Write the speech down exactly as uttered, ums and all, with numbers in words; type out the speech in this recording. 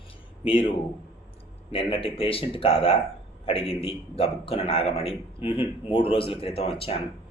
మీరు నిన్నటి పేషెంట్ కాదా? అడిగింది గబుక్కున నాగమణి. మూడు రోజుల క్రితం వచ్చాను.